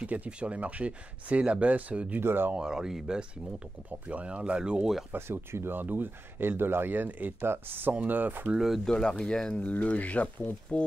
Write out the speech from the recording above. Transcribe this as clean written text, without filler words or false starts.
Sur les marchés, c'est la baisse du dollar. Alors lui, il baisse, il monte, on ne comprend plus rien. Là, l'euro est repassé au-dessus de 1,12 et le dollar yen est à 109. Le dollar yen, le Japon.